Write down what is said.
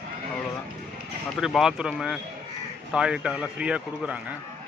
அவ்வளோதான். மற்றபடி bathroom, toilet அதெல்லாம் ஃப்ரீயாக கொடுக்குறாங்க.